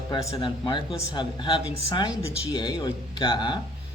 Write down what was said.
President Marcos having signed the GA or GAA.